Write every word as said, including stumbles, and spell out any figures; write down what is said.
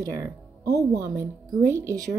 Her, O woman, great is your